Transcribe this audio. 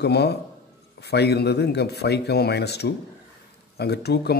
5 இருந்தது, இங்கே 5, -2, அங்கே 2,